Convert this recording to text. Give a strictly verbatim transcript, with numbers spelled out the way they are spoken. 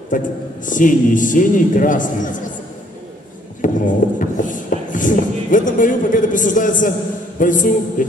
Так, синий, синий, красный. Ну. В этом бою победа присуждается бойцу.